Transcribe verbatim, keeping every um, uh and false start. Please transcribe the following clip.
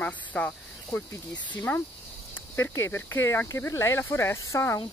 Rimasta colpitissima. Perché? Perché anche per lei la foresta ha un